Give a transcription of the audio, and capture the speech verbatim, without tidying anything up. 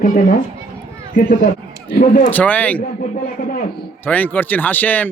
কিছুটা সুযোগ। Throwing. Football একাদশ। থ্রোয়িং করছেন হাসেম।